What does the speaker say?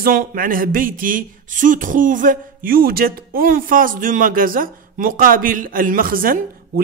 معناها بيتي، se trouve يوجد، en face du magasin مقابل المخزن.